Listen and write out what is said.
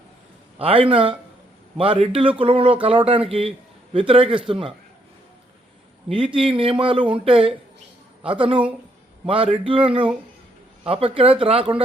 ఆయన మా రెడ్డిల కులంలో కలవటానికి వ్యతిరేకిస్తున్నా. నీతి నియమాలు ఉంటే అతను మా రెడ్డిలను అపఖ్యాతి రాకుండా.